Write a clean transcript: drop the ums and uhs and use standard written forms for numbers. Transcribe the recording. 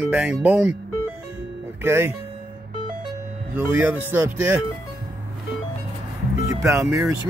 Bang, boom. Okay. There's all the other stuff there. Here's your power mirrors.